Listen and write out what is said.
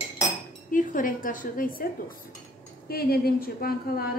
Bir xörək qaşığı isə duz. Qeyd edim ki, bankaların